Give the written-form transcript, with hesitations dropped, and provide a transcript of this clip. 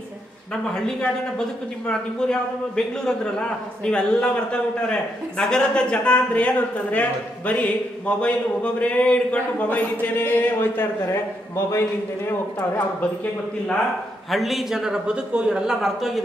ನಮ್ಮ ಹಳ್ಳಿಗಾಡಿನ ಬದುಕು. ನಿಮ್ಮೂರು ಯಾವ್ದು? ಬೆಂಗಳೂರು ಅಂದ್ರಲ್ಲ, ನೀವೆಲ್ಲ ಬರ್ತಾ ಬಿಟ್ಟವ್ರೆ. ನಗರದ ಜನ ಅಂದ್ರೆ ಏನು ಅಂತಂದ್ರೆ ಬರೀ ಮೊಬೈಲ್ ಒಬ್ಬೊಬ್ಬರೇ ಹಿಡ್ಕೊಂಡು ಮೊಬೈಲ್ ಹಿಂದೆನೇ ಹೋಯ್ತಾ ಇರ್ತಾರೆ, ಮೊಬೈಲ್ ಹಿಂದೆನೇ ಹೋಗ್ತಾವ್ರೆ, ಅವ್ರ ಬದುಕೇ ಗೊತ್ತಿಲ್ಲ. ಹಳ್ಳಿ ಜನರ ಬದುಕು ಇವರೆಲ್ಲ ಮರ್ತೋಗಿದೆ.